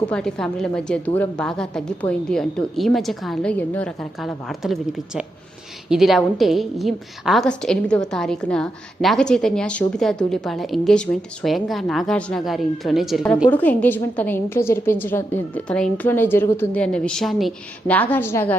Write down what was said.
దగ్గుబాటి ఫ్యామిలీల మధ్య దూరం బాగా తగ్గిపోయింది అంటూ ఈ మధ్య కాలంలో ఎన్నో రకరకాల వార్తలు వినిపించాయి. ఇదిలా ఉంటే ఈ ఆగస్టు 8వ తారీఖున నాగచైతన్య శోభితా ధూళిపాళ ఎంగేజ్మెంట్ స్వయంగా నాగార్జున గారి ఇంట్లోనే జరిగింది. తన కొడుకు ఎంగేజ్మెంట్ తన ఇంట్లో జరిపించడం, తన ఇంట్లోనే జరుగుతుంది అన్న విషయాన్ని నాగార్జున గారు.